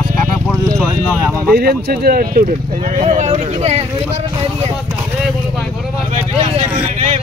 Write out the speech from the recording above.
কাটার পরে যদি চয়েস না হয় আমার এই রেঞ্জে।